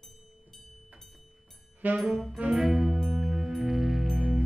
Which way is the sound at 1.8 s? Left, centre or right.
Right.